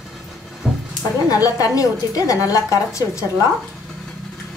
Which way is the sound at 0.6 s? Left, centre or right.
Centre.